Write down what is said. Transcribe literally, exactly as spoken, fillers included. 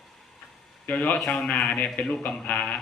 โดยเฉพาะชาวนาเนี่ยเป็นลูกกำพร้า